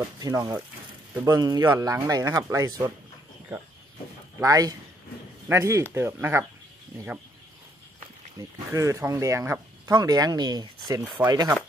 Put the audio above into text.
พี่น้องก็ไปเบิ่งย้อนหลังได้นะครับ ไลฟ์สดก็หลายนาทีเติบนะครับ นี่ครับ นี่คือทองแดงนะครับ ทองแดงนี่เส้นฝอยนะครับ